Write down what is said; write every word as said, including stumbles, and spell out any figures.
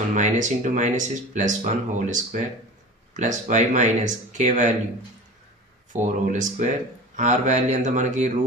Minus into minus is plus one whole square plus y minus k value four whole square r value ఎంత మనకి? Root.